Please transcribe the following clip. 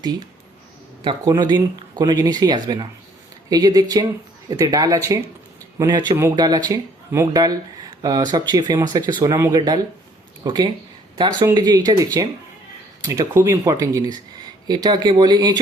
তা কোনো দিন কোনো জিনিসই আসবে না। এই যে দেখছেন, এতে ডাল আছে, মনে হচ্ছে মুগ ডাল আছে। মুগ ডাল সবচেয়ে ফেমাস আছে সোনা মুগের ডাল। ওকে, তার সঙ্গে যে এইটা দেখছেন, এটা খুব ইম্পর্টেন্ট জিনিস, এটাকে বলে।